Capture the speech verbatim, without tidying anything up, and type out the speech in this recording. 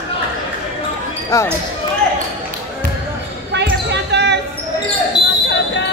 Oh. Right here, Panthers. Come on, Coco.